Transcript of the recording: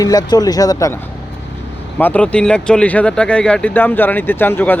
3,40,000 টাকা, মাত্র 3,40,000 টাকা এই গাড়িটির দাম। যারা নিতে চান যোগাযোগ।